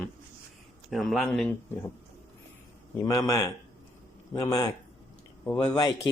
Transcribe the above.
น้ำลังหนึ่งนะครับ มีมาม่า มาม่า เอาไว้ไว้